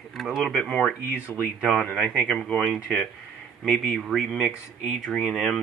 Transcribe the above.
A little bit more easily done, and I think I'm going to maybe remix Adrian M.